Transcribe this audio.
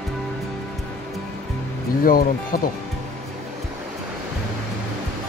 밀려오는 파도.